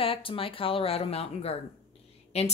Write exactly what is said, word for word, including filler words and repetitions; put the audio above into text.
Back to my Colorado mountain garden. In